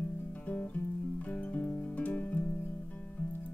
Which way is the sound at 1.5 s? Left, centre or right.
Left.